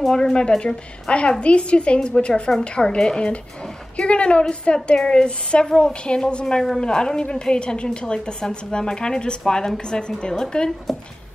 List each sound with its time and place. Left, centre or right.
0.1 s a woman's voice: centre
10.9 s a woman's voice: centre